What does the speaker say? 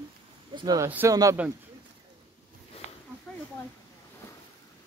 No, sit on that bench. I'll throw your bike.